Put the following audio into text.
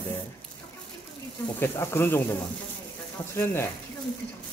네. 오케이, 딱 그런 정도만. 다 칠했네.